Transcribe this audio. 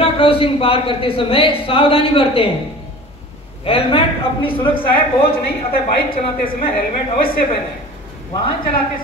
Crossing पार करते समय सावधानी बरतें। हेलमेट अपनी सुरक्षा है, बोझ नहीं। अतः बाइक चलाते समय हेलमेट अवश्य पहने। वाहन चलाते।